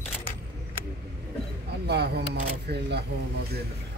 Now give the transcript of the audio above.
اللهم اغفر له.